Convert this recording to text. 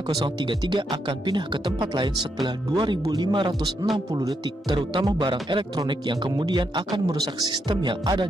033 akan pindah ke tempat lain setelah 2560 detik, terutama barang elektronik yang kemudian akan merusak sistem yang ada.